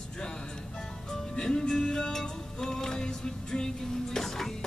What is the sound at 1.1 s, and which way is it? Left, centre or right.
Music, centre.